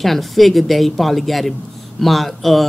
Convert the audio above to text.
Kind of figured that he probably got it. My